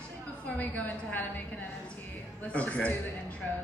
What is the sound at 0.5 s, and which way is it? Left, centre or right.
Speech, left.